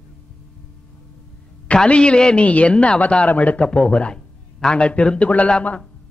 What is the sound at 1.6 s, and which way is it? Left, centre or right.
A man's voice, left.